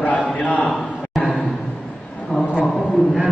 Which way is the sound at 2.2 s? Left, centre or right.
Centre.